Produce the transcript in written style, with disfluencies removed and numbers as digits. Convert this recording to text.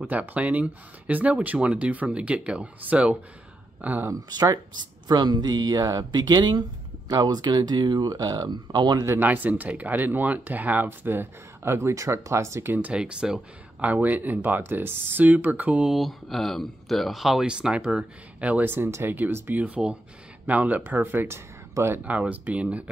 With that planning is know what you want to do from the get-go. So start from the beginning. I was going to do, I wanted a nice intake. I didn't want to have the ugly truck plastic intake, so I went and bought this super cool, the Holley Sniper LS intake. It was beautiful, mounted up perfect, but I was being